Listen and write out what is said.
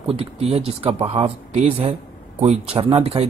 को दिखती है जिसका बहाव तेज है, कोई झरना दिखाई।